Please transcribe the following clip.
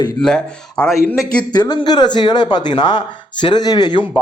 இல்லை. ஆனால் இன்னைக்கு தெலுங்கு ரசிகர்களே பார்த்தீங்கன்னா சிரஞ்சீவியையும்